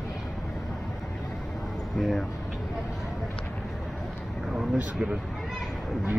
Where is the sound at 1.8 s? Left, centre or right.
Centre.